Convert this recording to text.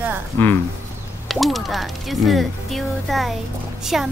个木的，就是丢在下。